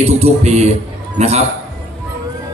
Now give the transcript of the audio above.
ทุกๆปีนะครับ